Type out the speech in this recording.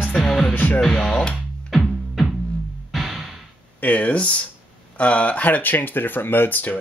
Last thing I wanted to show y'all is how to change the different modes to it.